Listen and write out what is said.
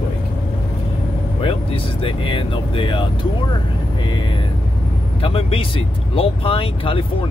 Well, this is the end of the tour, and come and visit Lone Pine, California.